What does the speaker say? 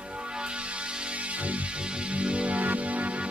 (no speech)